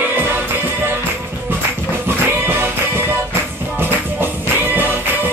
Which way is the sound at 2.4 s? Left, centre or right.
Right.